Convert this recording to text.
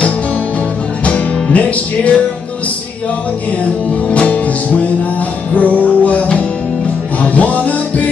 Next year I'm gonna see y'all again, 'cause when I grow up, I wanna be.